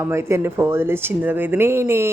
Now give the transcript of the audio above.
అయితే అన్ని పోజులు ఇచ్చింది. ఇది నేనే.